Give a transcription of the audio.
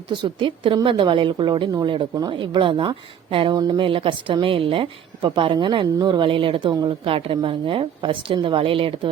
சுற்றி திரும்ப அந்த வளையலுக்குள்ளோடி நூல் எடுக்கணும். இவ்வளோ தான், வேறு ஒன்றுமே இல்லை, கஷ்டமே இல்லை. இப்போ பாருங்கள், நான் இன்னொரு வளையல் எடுத்து உங்களுக்கு காட்டுறேன் பாருங்கள். ஃபஸ்ட்டு இந்த வளையலை எடுத்து.